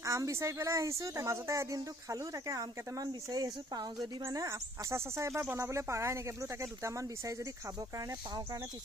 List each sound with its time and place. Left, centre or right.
0.0 s speech: right
3.1 s speech: right
4.4 s speech: right